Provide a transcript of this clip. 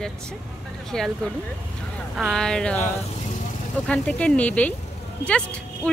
যাচ্ছে, খেয়াল করুন। আর ওখান থেকে নেবেই জাস্ট।